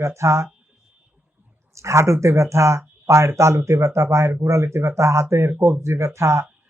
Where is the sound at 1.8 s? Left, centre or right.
Right.